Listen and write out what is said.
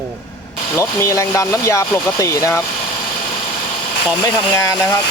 รถมีแรงดันน้ำยาปกตินะครับ คอมไม่ทำงานนะครับ